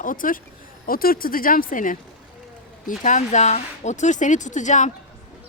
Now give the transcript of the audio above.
Otur. Otur, tutacağım seni. Yiğit Hamza, otur, seni tutacağım.